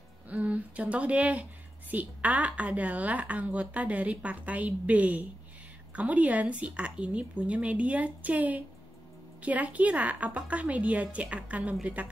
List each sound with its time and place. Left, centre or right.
0.3 s a woman's voice: centre